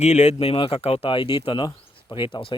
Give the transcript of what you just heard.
Gilid, may mga kakao tayo dito, no? Pakita ko sa